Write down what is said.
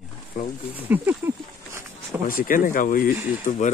Vlogging. Masih keneh kamu YouTuber.